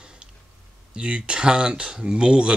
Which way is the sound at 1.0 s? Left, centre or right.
Right.